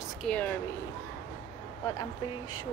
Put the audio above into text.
Scary, but I'm pretty sure.